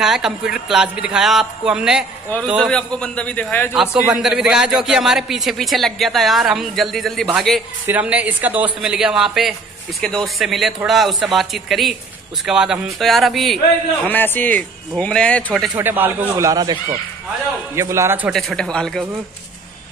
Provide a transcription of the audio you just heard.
Computer class भी दिखाया आपको हमने, और तो उधर भी आपको बंदर भी दिखाया, जो आपको बंदर भी दिखाया जो कि हमारे पीछे पीछे लग गया था यार। हम जल्दी जल्दी भागे, फिर हमने इसका दोस्त मिल गया वहाँ पे, इसके दोस्त से मिले, थोड़ा उससे बातचीत करी। उसके बाद हम तो यार अभी हम ऐसे ही घूम रहे हैं, छोटे छोटे बालकों को बुला रहा, देखो ये बुला रहा छोटे छोटे बालकों को।